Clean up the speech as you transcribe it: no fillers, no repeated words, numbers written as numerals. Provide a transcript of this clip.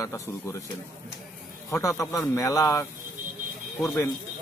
মেলাটা শুরু করেছেন। হঠাৎ আপনার মেলা করবেন।